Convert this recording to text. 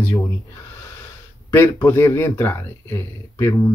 Lesioni per poter rientrare per un